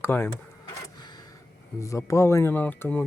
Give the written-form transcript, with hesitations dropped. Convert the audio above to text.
Вмикаємо запалення на автомобіль.